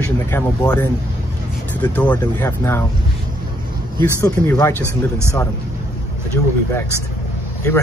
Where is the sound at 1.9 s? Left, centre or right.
Centre.